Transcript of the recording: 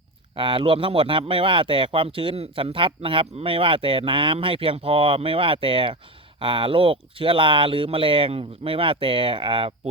รวมทั้งหมดนะครับ ไม่ว่าแต่ความชื้นสันทัดนะครับ ไม่ว่าแต่น้ำให้เพียงพอ ไม่ว่าแต่ โรคเชื้อราหรือแมลง ไม่ว่าแต่